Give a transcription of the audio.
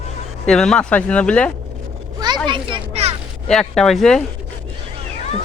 এবার মাছ পাইছে না বলে? একটা পাইছে।